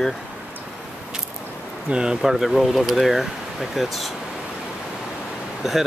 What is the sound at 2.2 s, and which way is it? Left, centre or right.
Speech, centre.